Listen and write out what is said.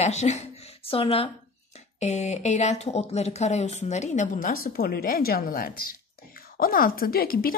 Sonra eğrelti otları, karayosunları yine bunlar sporlu üreyen canlılardır. 16 diyor ki bir